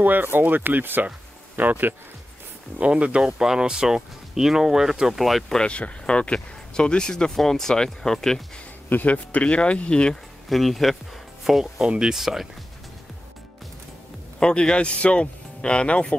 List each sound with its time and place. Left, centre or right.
0.0 s speech: right
2.8 s speech: centre
5.6 s speech: centre
8.8 s speech: left
10.5 s speech: centre
14.4 s speech: centre